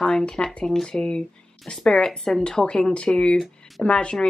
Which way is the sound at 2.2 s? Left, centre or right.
Centre.